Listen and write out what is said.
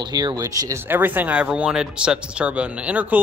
Here, which is everything I ever wanted, except the turbo and the intercooler.